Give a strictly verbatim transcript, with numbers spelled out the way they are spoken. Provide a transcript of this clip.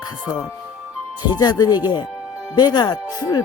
가서 제자들에게 내가 주를